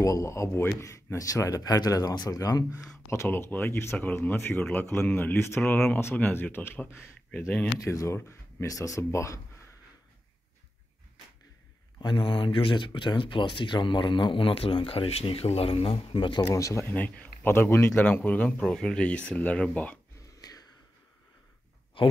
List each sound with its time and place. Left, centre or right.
0.0 s speech: left
3.1 s speech: left
6.1 s speech: left
7.8 s speech: left
12.0 s speech: left
16.5 s speech: left
16.8 s speech: left
17.5 s speech: left
18.2 s speech: centre
18.6 s speech: centre
20.3 s a sound: left
22.0 s speech: left